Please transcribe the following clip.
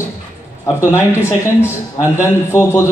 Up to 90 seconds and then 4 poses.